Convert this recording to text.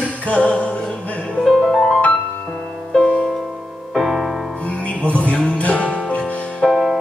Acercarme, mi modo de andar.